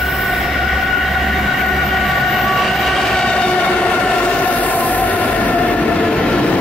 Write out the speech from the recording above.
(no speech)